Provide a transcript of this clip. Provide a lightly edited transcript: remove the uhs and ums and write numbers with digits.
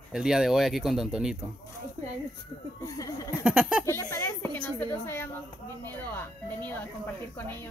El día de hoy aquí con Don Tonito. ¿Qué le parece que nosotros hayamos venido a compartir con ellos?